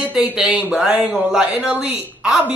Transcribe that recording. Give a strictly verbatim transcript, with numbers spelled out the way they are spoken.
Did they thing, but I ain't gonna lie. N L E, I be.